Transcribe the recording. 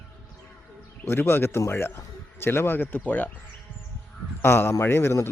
ഒരു ഭാഗത്ത് മഴ, ചില ഭാഗത്ത് പുഴ. ആ മഴയും വരുന്നുണ്ട്.